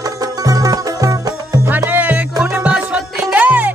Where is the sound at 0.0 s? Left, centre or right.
Right.